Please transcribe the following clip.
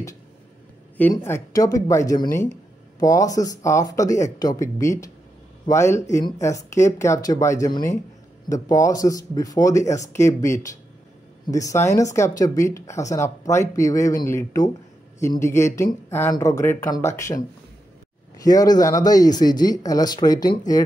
In ectopic bigeminy, pause is after the ectopic beat, while in escape capture bigeminy, the pause is before the escape beat. The sinus capture beat has an upright P wave in lead 2, indicating anterograde conduction. Here is another ECG illustrating